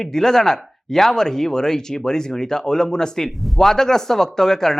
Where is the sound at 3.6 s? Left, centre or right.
Centre.